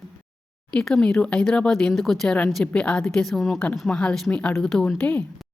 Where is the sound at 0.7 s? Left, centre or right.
Centre.